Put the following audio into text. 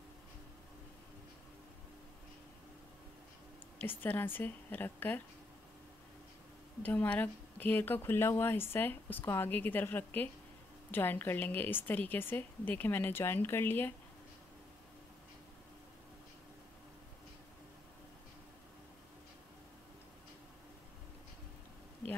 इस तरह से रखकर जो हमारा घेर का खुला हुआ हिस्सा है उसको आगे की तरफ रख के जॉइंट कर लेंगे। इस तरीके से देखें मैंने जॉइंट कर लिया है। ये।